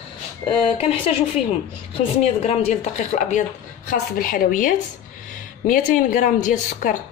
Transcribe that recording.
كنحتاجو فيهم 500 غرام ديال الدقيق الأبيض خاص بالحلويات، 200 غرام ديال السكر.